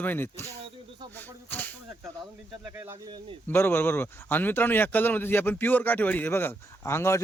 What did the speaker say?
महिने. त्याच्यामध्ये तुम्ही दुसरा बोकड बी क्रॉस करू शकता, अजून त्यांच्यातल्या काही लागलेलं नाही. बरोबर बरोबर आणि मित्रांनो, या कलरमध्ये आपण प्युअर काठेवाडी आहे. बघा अंगावरचे.